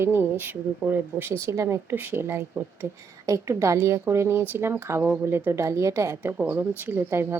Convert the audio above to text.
নিয়ে শুরু করে বসেছিলাম একটু সেলাই করতে। একটু ডালিয়া করে নিয়েছিলাম খাবো বলে, তো ডালিয়াটা এত গরম ছিল তাই।